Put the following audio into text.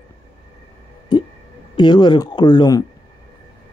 இருவருக்குள்ளும்.